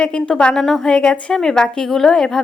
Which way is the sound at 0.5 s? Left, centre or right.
Centre.